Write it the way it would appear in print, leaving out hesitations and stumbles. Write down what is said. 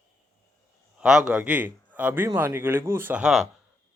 ಹಾಗಾಗಿ ಅಭಿಮಾನಿಗಳಿಗೂ ಸಹ.